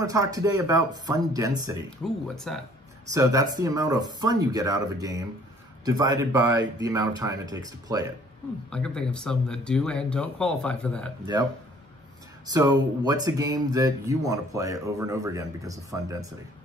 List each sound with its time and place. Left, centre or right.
0.0 s speech: centre
1.9 s speech: centre
3.1 s speech: centre
8.6 s speech: centre
12.5 s speech: centre